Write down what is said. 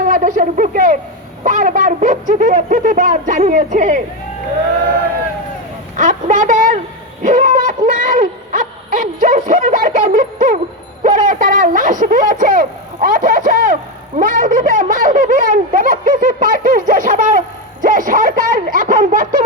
বাংলাদেশের বুকে বারবার বুক দিয়ে প্রতিবাদ জানিয়েছে। আপনাদের হিম্মত নাই, একজন সোলজারকে মৃত্যু করে তারা লাশ দিয়েছে, অথচ মালদ্বীপে মালদ্বীপিয়ান ডেমোক্রেসি পার্টির যে সরকার এখন বর্তমান।